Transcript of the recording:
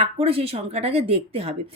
করে সেই সংখ্যাটাকে দেখতে হবে।